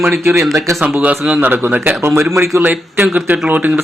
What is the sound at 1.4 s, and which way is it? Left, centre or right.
Speech, right.